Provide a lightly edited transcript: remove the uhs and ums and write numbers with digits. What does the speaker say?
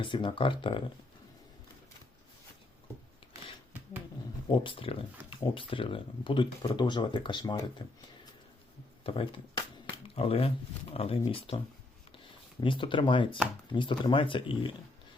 Агресивна карта. Обстріли. Обстріли. Будуть продовжувати кошмарити. Давайте. Але місто. Місто тримається. Місто тримається і.